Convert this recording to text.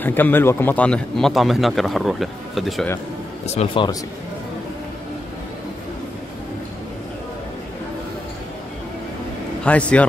نكمل، واكو مطعم هناك راح نروح له فد شوية اسمه الفارسي. هاي السيارة.